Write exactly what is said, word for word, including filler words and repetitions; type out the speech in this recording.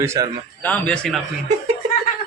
વિચારમાં. કામ બેસી નાખું.